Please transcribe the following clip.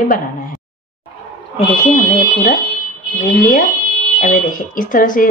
बनाना है। ये देखिए हमने ये पूरा बीन लिया। अब ये देखिए इस तरह से।